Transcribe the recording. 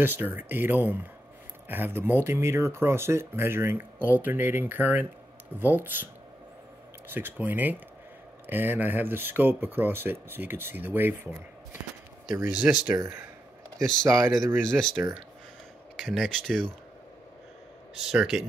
Resistor, 8 ohm. I have the multimeter across it, measuring alternating current volts, 6.8, and I have the scope across it so you could see the waveform. The resistor, this side of the resistor connects to circuit.